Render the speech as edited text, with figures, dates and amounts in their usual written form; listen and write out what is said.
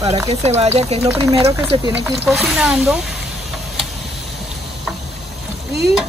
Para que se vaya, que es lo primero que se tiene que ir cocinando. Y